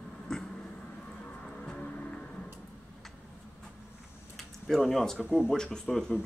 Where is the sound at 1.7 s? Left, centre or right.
Centre.